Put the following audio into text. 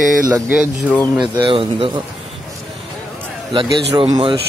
Luggage room ಇದೆ ಒಂದು luggage room.